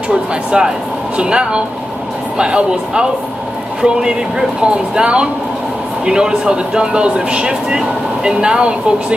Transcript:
Towards my side. So now, my elbows out, pronated grip, palms down. You notice how the dumbbells have shifted, and now I'm focusing.